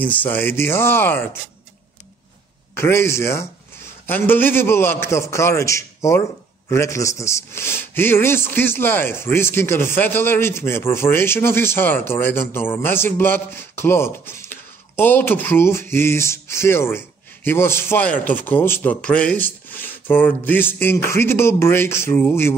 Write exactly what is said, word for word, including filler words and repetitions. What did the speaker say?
Inside the heart. Crazy, huh? Unbelievable act of courage or recklessness. He risked his life, risking a fatal arrhythmia, perforation of his heart, or I don't know, a massive blood clot, all to prove his theory. He was fired, of course, not praised, for this incredible breakthrough. He